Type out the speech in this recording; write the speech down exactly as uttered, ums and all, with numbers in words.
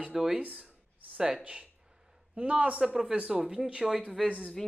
dois, sete. Nossa, professor, vinte e oito vezes vinte.